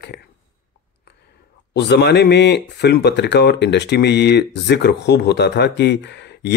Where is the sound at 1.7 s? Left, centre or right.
Left.